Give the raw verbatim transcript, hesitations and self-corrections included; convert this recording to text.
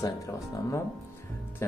Центре в основном.